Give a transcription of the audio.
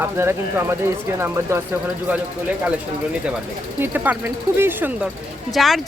আপনারা কিন্তু আমাদের স্ক্রিনে নাম্বার দেওয়া আছে, ওখানে যোগাযোগ করলে কালেকশনগুলো নিতে পারবেন। নিতে পারবেন, খুবই সুন্দর। যার।